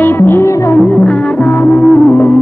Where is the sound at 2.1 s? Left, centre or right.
Left.